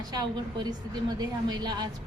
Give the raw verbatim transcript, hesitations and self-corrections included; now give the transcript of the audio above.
अशा अवघड परिस्थितीमध्ये ह्या महिला आज.